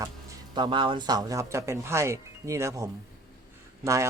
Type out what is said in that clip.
ต่อมาวันเสาร์นะครับจะเป็นไพ่นี่นะผม Nine.